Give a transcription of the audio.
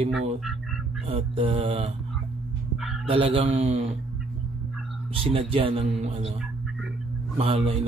Mo at talagang sinadya ng mahal na ina.